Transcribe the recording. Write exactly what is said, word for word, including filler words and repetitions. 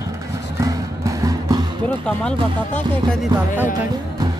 पूरा कमाल बताता कि कभी डालता उठा के।